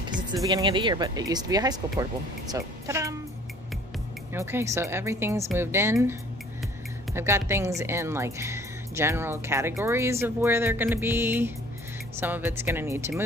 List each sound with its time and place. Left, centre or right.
0.4 s speech: centre
4.3 s speech: centre
7.2 s speech: centre